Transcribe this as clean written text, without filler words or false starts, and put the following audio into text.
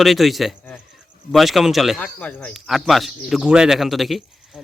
তো হইছে। হ্যাঁ। বয়স কেমন চলে? 8 মাস ভাই। 8 মাস। একটু ঘুরাই দেখান তো দেখি।